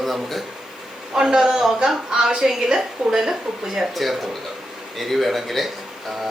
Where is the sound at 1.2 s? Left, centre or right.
Centre.